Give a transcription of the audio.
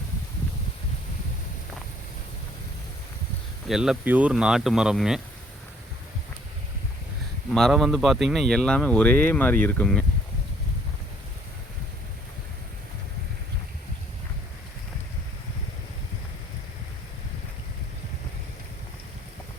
எல்லாம் பியூர் நாட்டு மரம்ங்க. மரம் வந்து பார்த்திங்கன்னா எல்லாமே ஒரே மாதிரி இருக்குங்க.